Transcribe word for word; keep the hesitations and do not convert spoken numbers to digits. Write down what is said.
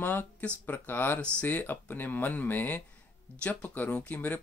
किस प्रकार से अपने मन में जप करूं कि मेरे।